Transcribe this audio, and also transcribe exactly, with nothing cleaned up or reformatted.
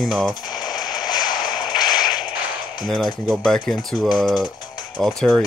Off. And then I can go back into uh, Altaria.